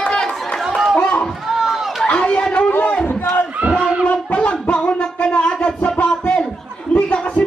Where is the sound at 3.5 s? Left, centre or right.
Right.